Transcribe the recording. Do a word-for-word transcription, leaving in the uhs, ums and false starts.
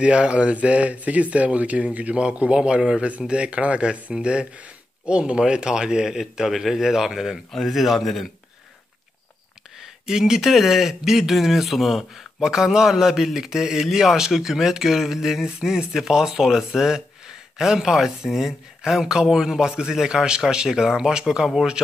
Diğer analize sekiz Temmuz iki bin yirmi iki Cuma Kurban Bayramı arifesinde Karar Gazetesi'nde on numarayı tahliye etti haberiyle devam edelim. Analize devam edelim. İngiltere'de bir dönemin sonu, bakanlarla birlikte elli aşkı hükümet görevlilerinin istifası sonrası hem partisinin hem kamuoyunun baskısıyla karşı karşıya kalan Başbakan Boris